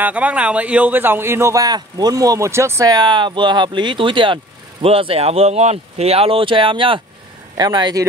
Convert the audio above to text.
Các bác nào mà yêu cái dòng Innova, muốn mua một chiếc xe vừa hợp lý túi tiền, vừa rẻ vừa ngon thì alo cho em nhá. Em này thì.